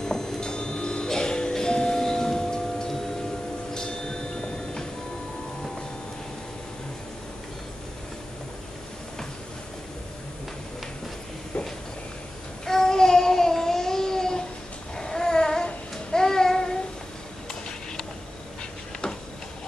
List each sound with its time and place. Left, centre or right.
0.0 s music: centre
3.7 s a sound: centre
11.5 s a sound: left
12.6 s babbling: centre
15.0 s dog: centre
15.6 s babbling: centre